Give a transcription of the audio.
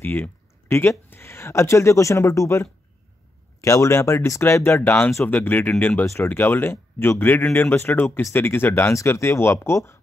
है। ठीक है, अब चलते हैं क्वेश्चन नंबर 2 पर। क्या बोल रहे हैं यहाँ पर, describe the dance of the great Indian bustard. क्या बोल रहे हैं, जो great Indian bustard वो किस तरीके से डांस करते हैं वो आपको